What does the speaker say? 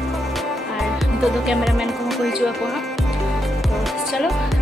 ᱟᱨ ᱱᱤᱛᱚᱜ ᱫᱚ ᱠᱮᱢᱮᱨᱟᱢᱮᱱ ᱠᱚᱦᱚᱸ ᱠᱚ ᱦᱤᱡᱩᱜ ᱟᱠᱚ ᱦᱟᱸᱜ᱾ ᱛᱚ ᱪᱚᱞᱚ᱾